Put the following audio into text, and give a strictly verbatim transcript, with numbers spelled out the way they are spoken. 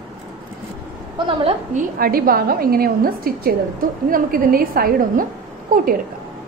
അപ്പോൾ നമ്മൾ ഈ അടിഭാഗം ഇങ്ങനെ ഒന്ന് സ്റ്റിച്ച് ചെയ്തെടുത്തു. ഇനി നമുക്കിതിന്റെ ഈ സൈഡ് ഒന്ന് കൂട്ടിയെടുക്കാം.